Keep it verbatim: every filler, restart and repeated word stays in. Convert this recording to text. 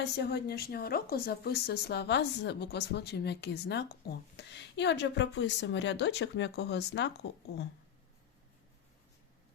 Сьогоднішнього уроку записую слова з буквосполученням м'який знак О. І отже, прописуємо рядочок м'якого знаку О.